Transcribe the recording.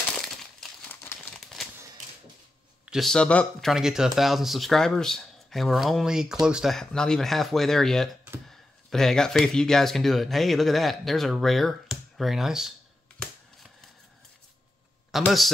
Just sub up, trying to get to 1,000 subscribers, and we're only close to not even halfway there yet. But hey, I got faith you guys can do it. Hey, look at that. There's a rare. Very nice. I must